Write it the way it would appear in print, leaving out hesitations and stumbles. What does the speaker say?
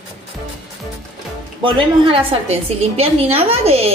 Volvemos a la sartén sin limpiar ni nada,